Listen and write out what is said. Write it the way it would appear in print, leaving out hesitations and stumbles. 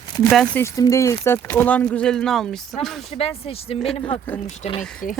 Ben seçtim değil, zaten olan güzelini almışsın. Tamam işte ben seçtim. Benim hakkımmış demek ki.